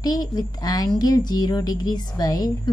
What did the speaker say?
With angle 0 degrees by.